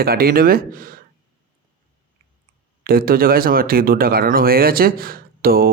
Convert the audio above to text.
কাটিয়ে নেবে। দেখতে হচ্ছে গাইস, আমার ঠিক দুধটা কাটানো হয়ে গেছে। তো।